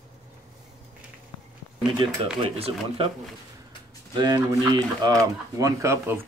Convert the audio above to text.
Let me get the, wait, is it 1 cup? Then we need 1 cup of